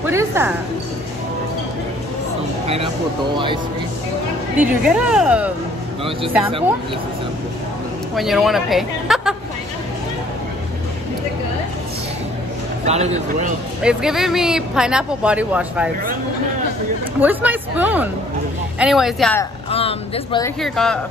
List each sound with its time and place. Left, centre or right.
0.0 s music: centre
2.6 s speech: right
4.6 s speech: centre
8.2 s speech: centre
12.8 s speech: right
13.8 s speech: centre
17.2 s speech: centre
19.7 s speech: left
20.6 s speech: centre